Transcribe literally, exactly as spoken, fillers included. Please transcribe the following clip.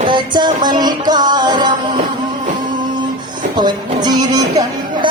ചമൽക്കാരം പുഞ്ചിരി കണ്ട.